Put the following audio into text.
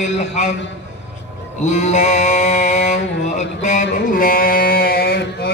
الحمد. الله أكبر الله.